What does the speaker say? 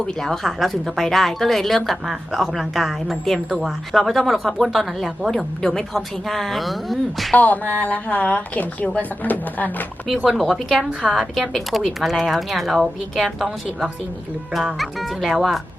วิดแล้วอะค่ะ เราถึงจะไปได้ก็เลยเริ่มกลับมาเราออกกำลังกายเหมือนเตรียมตัว เราไม่ต้องมาลดความอ้วนตอนนั้นแล้วเพราะว่าเดี๋ยวไม่พร้อมใช้งานต่อมาละคะเขียนคิ้วกันสักหนึ่งแล้วกัน มีคนบอกว่าพี่แก้มคะพี่แก้มเป็นโควิดมาแล้วเนี่ยเราพี่แก้มต้องฉีดวัคซีนอีกหรือเปล่าจริง ๆ แล้วอะ